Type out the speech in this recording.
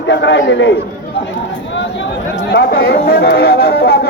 राहिलेले. तात्या.